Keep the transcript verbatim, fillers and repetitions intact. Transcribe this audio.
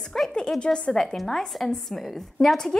Scrape the edges so that they're nice and smooth. Now to get